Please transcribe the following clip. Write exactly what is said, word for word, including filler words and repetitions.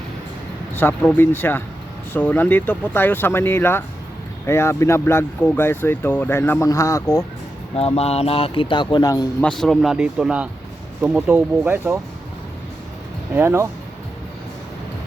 Sa probinsya. So nandito po tayo sa Manila. Kaya binablog ko guys ito dahil namangha ako na nakakita ko ng mushroom na dito na tumutubo guys oh. Ayan oh.